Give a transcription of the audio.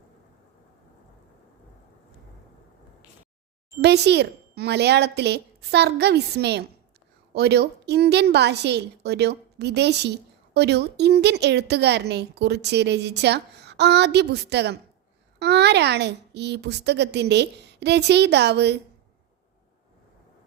ബഷീർ മലയാളത്തിലെ സർഗവിസ്മയം. ഒരു ഇന്ത്യൻ ഭാഷയിൽ ഒരു വിദേശി ഒരു ഇന്ത്യൻ എഴുത്തുകാരനെ കുറിച്ച് രചിച്ച ആദ്യ പുസ്തകം. ആരാണ് ഈ പുസ്തകത്തിന്റെ രചയിതാവ്?